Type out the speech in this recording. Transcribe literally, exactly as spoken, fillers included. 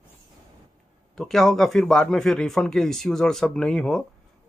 तो क्या होगा फिर बाद में फिर रिफंड के इश्यूज और सब नहीं हो।